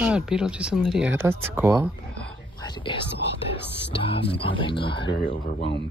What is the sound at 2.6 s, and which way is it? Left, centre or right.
Speech, centre.